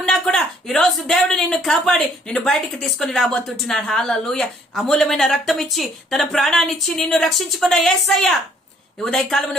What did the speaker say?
ఉన్నా కూడా ఈ రోజు దేవుడు నిన్ను కాపాడి నిన్ను బయటికి తీసుకొని రాబోతుంటున్నాడు. హల్లెలూయా. అమూల్యమైన రక్తం ఇచ్చి, తన ప్రాణాన్ని ఇచ్చి నిన్ను రక్షించుకున్న యేసయ్య ఈ ఉదయకాలమును.